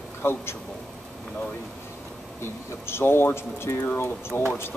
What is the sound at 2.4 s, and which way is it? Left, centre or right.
Speech, left.